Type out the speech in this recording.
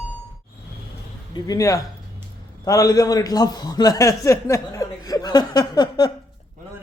બિપિનિયા, તારા લીધે મને એટલા ફોન આવ્યા છે ને.